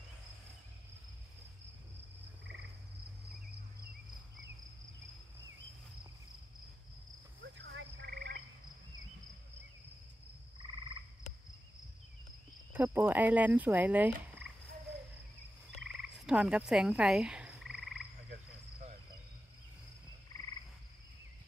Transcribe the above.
Purple Island สวยเลย สะท้อนกับแสงไฟ I got a chance to tie it.